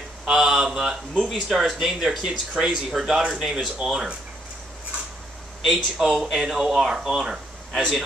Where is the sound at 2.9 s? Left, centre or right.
Centre.